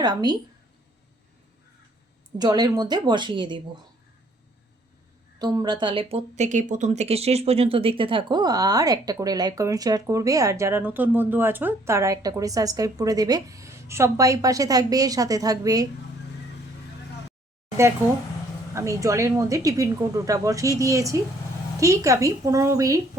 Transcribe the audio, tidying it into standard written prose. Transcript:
আমি জলের মধ্যে বসিয়ে দেব। তোমরা তাহলে প্রত্যেকে প্রথম থেকে শেষ পর্যন্ত দেখতে থাকো, আর একটা করে like comment share করবে। আর যারা নতুন বন্ধু আছো তারা একটা করে সাবস্ক্রাইব করে দেবে। সবাই পাশে থাকবে, সাথে থাকবে। দেখো আমি জলের মধ্যে টিফিন কৌটোটা বসিয়ে দিয়েছি। ঠিক আমি 15 মিনিট।